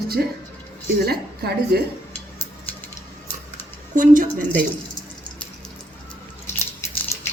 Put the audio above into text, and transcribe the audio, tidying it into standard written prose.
இதில் கடுகு, கொஞ்சம் வெந்தயம்.